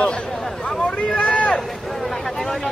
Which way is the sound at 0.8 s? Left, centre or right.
Left.